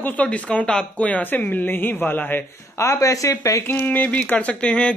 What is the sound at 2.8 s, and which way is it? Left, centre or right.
Speech, left.